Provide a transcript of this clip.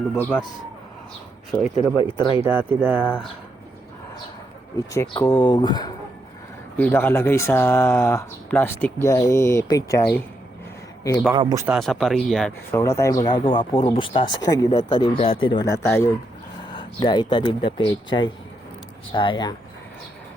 Lumabas. So ito naman, itry natin na i-check kung yung nakalagay sa plastic niya eh pechay, eh baka mustasa pa rin yan. So wala tayong magagawa, puro mustasa lang yung natanim natin, wala tayong naitanim na pechay. Sayang.